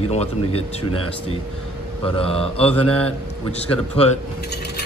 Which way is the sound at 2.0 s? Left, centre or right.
Centre.